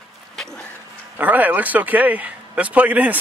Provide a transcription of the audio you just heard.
All right, it looks okay. Let's plug it in and